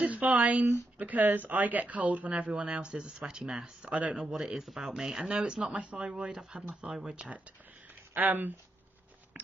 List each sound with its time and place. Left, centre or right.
0.0 s a sound: right
0.9 s speech: right
4.2 s speech: centre
6.9 s speech: centre
8.1 s speech: right